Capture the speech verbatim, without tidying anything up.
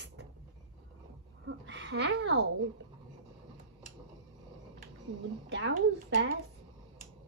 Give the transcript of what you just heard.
How? That was fast.